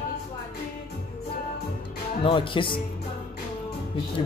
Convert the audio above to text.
No, I kiss. You.